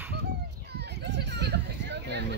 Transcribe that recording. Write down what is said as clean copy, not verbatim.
And